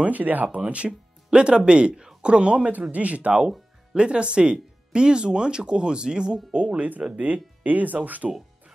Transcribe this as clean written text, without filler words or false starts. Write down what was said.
Antiderrapante. Letra B, cronômetro digital. Letra C, piso anticorrosivo. Ou letra D, exaustor.